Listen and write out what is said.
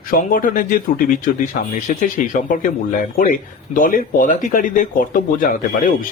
সংগঠনের যে ত্রুটি বিচ্যুতি সামনে এসেছে সেই সম্পর্কে মূল্যায়ন করে দলের পদাধিকারীদের কর্তব্য জানাতে পারে অভিষেক।